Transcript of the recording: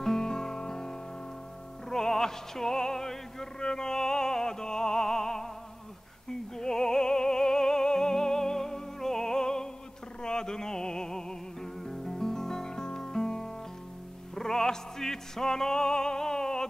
Прощай, Гренада, город родной. Проститься надо.